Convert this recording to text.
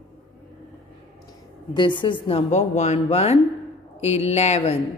This is number 1 1 11.